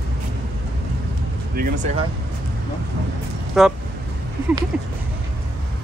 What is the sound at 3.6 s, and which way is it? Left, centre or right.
Speech, centre.